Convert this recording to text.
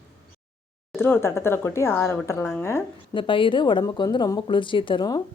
ஒரு தட்டத்தில் கொட்டி ஆற விட்டுறலாங்க. இந்த பயிறு உடம்புக்கு வந்து ரொம்ப குளிர்ச்சியை தரும்.